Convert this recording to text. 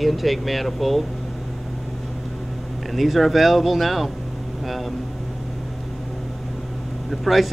Intake manifold. And these are available now. The price